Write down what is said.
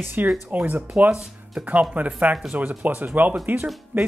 Here, it's always a plus. The complement effect is always a plus as well, but these are